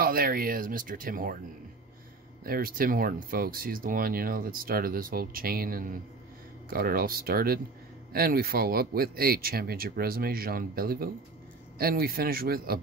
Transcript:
Oh, there he is, Mr. Tim Horton. There's Tim Horton, folks. He's the one, you know, that started this whole chain and got it all started. And we follow up with a championship resume, Jean Beliveau. And we finish with a